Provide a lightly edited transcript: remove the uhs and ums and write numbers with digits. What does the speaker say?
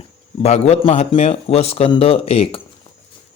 भागवत महात्म्य व स्कंद 1.